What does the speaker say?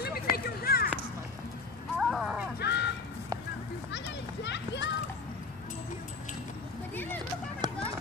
Let me take your ride. I got a jack, yo.